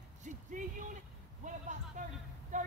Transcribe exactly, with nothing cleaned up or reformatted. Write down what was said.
G, G unit, what about thirty? thirty.